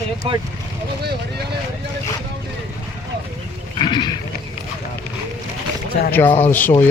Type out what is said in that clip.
400.